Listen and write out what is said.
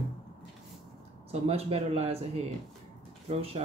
So much better lies ahead. Throat chakra.